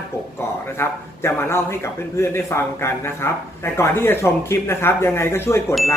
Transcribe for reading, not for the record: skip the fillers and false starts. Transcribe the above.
กกอกนะครับ จะมาเล่าให้กับเพื่อนๆได้ฟังกันนะครับ แต่ก่อนที่จะชมคลิปนะครับ ยังไงก็ช่วยกดไล